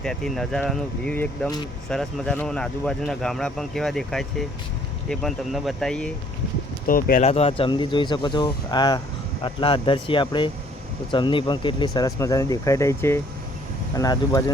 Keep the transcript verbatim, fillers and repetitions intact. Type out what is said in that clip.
ત્યાંથી નજારાનું વ્યૂ એકદમ સરસ મજાનું અને આજુબાજુના ગામડા પણ કેવા દેખાય છે તે પણ તમને બતાવીએ. તો પહેલાં તો આ ચમની જોઈ શકો છો. આ આટલા અધ્ધર છીએ આપણે, તો ચમની પણ કેટલી સરસ મજાની દેખાઈ રહી છે અને આજુબાજુ.